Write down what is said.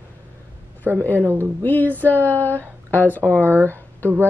From Ana Luisa, as are the